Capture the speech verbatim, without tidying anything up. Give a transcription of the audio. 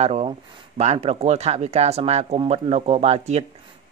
រង បានប្រគល់ថវិកាសមាគមមិត្តនគរបាលជាតិ។